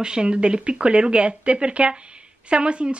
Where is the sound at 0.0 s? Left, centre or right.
Right.